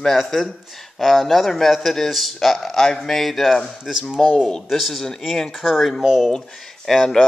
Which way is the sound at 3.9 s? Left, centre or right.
Centre.